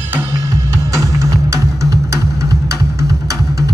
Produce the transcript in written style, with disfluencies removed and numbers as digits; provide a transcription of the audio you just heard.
(no speech)